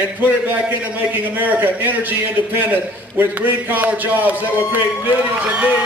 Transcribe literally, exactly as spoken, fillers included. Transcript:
And put it back into making America energy independent with green-collar jobs that will create millions and millions.